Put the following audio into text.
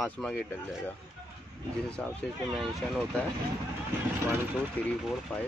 पांचवा गेट डल जाएगा। जिस हिसाब से इसमें मेंशन होता है 1 2 3 4 5।